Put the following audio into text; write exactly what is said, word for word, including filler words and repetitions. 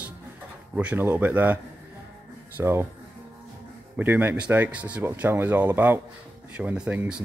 Rushing a little bit there. So we do make mistakes. This is what the channel is all about, showing the things.